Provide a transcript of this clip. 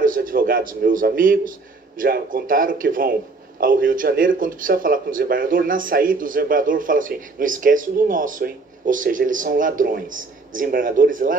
Advogados, meus amigos, já contaram que vão ao Rio de Janeiro, quando precisa falar com o desembargador, na saída o desembargador fala assim: não esquece do nosso, hein? Ou seja, eles são ladrões, desembargadores ladrões.